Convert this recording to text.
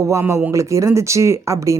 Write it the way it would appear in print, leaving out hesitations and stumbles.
ஒவ்வாமை உங்களுக்கு இருந்துச்சு அப்படின்னு.